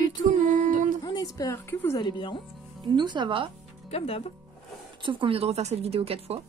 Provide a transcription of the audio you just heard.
Tout le monde. On espère que vous allez bien. Nous ça va. Comme d'hab. Sauf qu'on vient de refaire cette vidéo 4 fois.